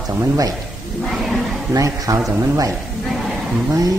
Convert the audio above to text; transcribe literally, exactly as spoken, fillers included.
จังมันไหว นายขาวจังมันไหว ไว้